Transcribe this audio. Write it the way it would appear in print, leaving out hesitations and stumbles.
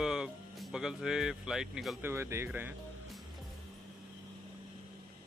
बगल से फ्लाइट निकलते हुए देख रहे हैं।